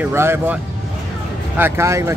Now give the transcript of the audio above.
Robot. Okay, let's